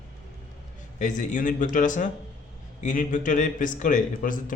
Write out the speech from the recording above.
এই যে unit vector আছে না, ইউনিট ভেক্টরে প্রেস করে এরপর যদি।